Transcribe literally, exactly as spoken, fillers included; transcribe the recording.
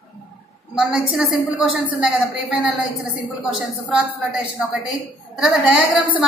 మొన్న ఇచ్చిన simple questions ఉన్నాయి కదా, ప్రీ ఫైనల్లో ఇచ్చిన సింపుల్ క్వశ్చన్స్, ఫ్రాత్ ఫ్లోటేషన్ ఒకటి, తర్వాత డయాగ్రామ్స్.